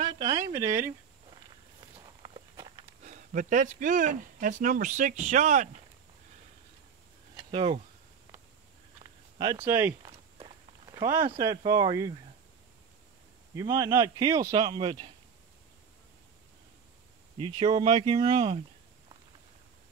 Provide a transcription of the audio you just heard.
To aim it at him. But that's good. That's number 6 shot. So I'd say twice that far you might not kill something, but you'd sure make him run.